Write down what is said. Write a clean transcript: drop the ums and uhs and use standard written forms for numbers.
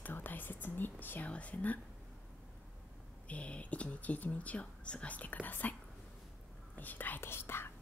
人を大切に幸せな、一日一日を過ごしてください。西田愛でした。